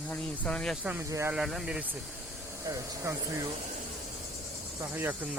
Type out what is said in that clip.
Hani insanın yaşlanmayacağı yerlerden birisi. Evet, çıkan suyu daha yakından.